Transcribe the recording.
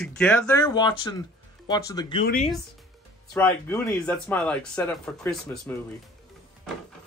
Together, watching the Goonies. That's right, Goonies. That's my like setup for Christmas movie.